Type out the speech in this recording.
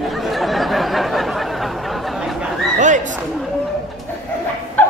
Hoy!